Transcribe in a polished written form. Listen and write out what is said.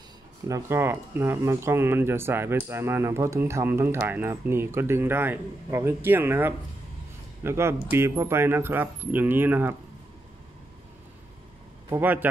แล้วก็นะครับมันกล้องมันจะสายไปสายมานะเพราะทั้งทำทั้งถ่ายนะครับ นี่ก็ดึงได้ออกให้เกลี้ยงนะครับ แล้วก็บีบเข้าไปนะครับ อย่างนี้นะครับ เพราะว่า